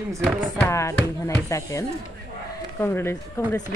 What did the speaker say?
साहा दै होनाय जागोन।